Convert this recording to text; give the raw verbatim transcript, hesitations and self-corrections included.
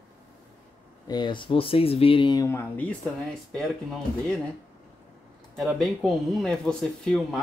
É, se vocês virem uma lista, né? Espero que não dê, né? Era bem comum, né? Você filmar.